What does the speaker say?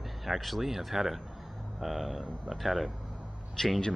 Actually, I've had a change in